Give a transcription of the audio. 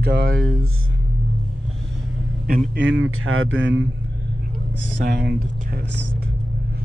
Guys, an in-cabin sound test.